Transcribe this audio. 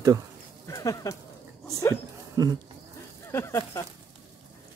Tuh. Sip.